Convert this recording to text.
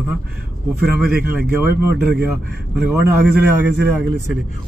था, वो फिर हमें देखने लग गया भाई, मैं डर गया, मैंने कहा आगे से ले, आगे से ले, आगे से ले।